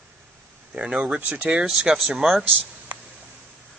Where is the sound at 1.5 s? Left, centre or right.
Centre.